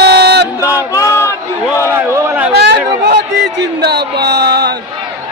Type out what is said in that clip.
जिंदाबाद। वो वाला नरेंद्र मोदी जिंदाबाद।